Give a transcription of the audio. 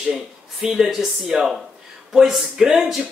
Filha de Sião, pois grande